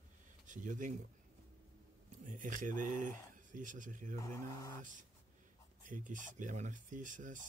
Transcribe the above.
Si yo tengo eje de abscisas, eje de ordenadas, X le llaman abscisas,